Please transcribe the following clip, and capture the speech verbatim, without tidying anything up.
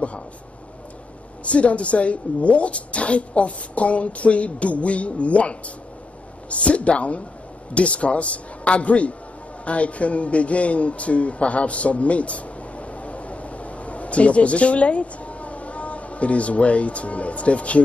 Behalf. Sit down to say, what type of country do we want? Sit down, discuss, agree. I can begin to perhaps submit to your position. Is it Too late? It is way too late. They've killed.